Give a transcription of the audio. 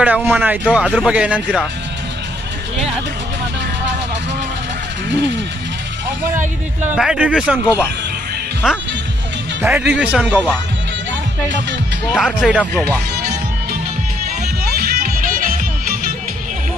ಕಡೆ ಅವಮಾನ ಆಯಿತು, ಅದ್ರ ಬಗ್ಗೆ ಏನಂತೀರಾ? Bad reviews on Goa. ಹಾಂ, bad reviews on Goa, dark side of Goa.